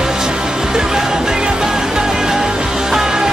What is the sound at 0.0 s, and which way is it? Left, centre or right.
Music, right.